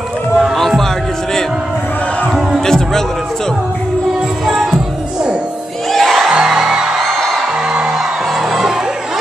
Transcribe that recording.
On fire gets it in. Just the relatives too.